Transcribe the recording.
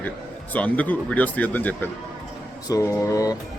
So అందుకు videos తీయొద్దని చెప్పేది. So.